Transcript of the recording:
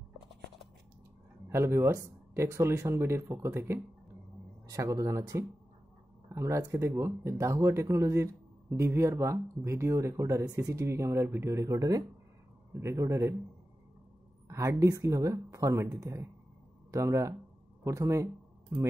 Hello viewers, take solution বিডির পক্ষ থেকে স্বাগত জানাচ্ছি। আমরা আজকে দেখব যে দাহুয়া টেকনোলজির ডিভিআর বা ভিডিও রেকর্ডারে, সিসিটিভি ক্যামেরার ভিডিও রেকর্ডারের হার্ড ডিস্ক কীভাবে ফরম্যাট দিতে হয়। তো আমরা প্রথমে